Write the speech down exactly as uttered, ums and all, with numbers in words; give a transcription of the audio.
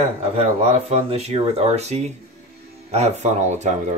I've had a lot of fun this year with R C. I have fun all the time with R C.